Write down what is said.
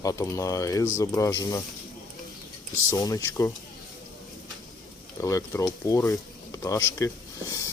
Атомна АЕС зображена, сонечко, електроопори, пташки.